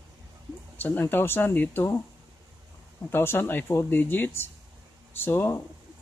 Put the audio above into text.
Saan ang 1,000 dito? Ang 1,000 ay 4 digits. So,